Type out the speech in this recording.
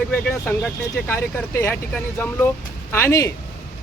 वेगवेगळ्या संघटनेचे कार्यकर्ते ह्या ठिकाणी जमलो आणि.